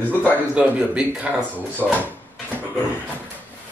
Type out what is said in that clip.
This looks like it's gonna be a big console, so.